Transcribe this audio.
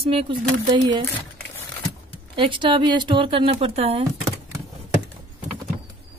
इसमें कुछ दूध दही है, एक्स्ट्रा भी स्टोर करना पड़ता है।